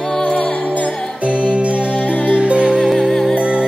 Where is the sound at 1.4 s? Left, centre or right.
Right.